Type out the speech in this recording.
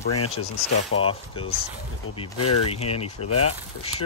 Branches and stuff off, because it will be very handy for that for sure.